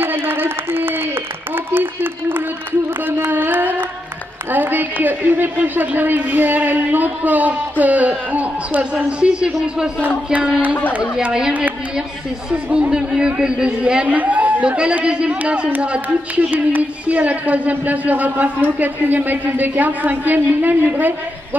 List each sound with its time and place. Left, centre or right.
0.0 s a sound: right
3.2 s carnatic music: right
4.5 s a sound: right
5.0 s a man's voice: right
9.2 s a man's voice: centre
12.6 s a man's voice: right
12.9 s a man's voice: centre; by 21.1 s right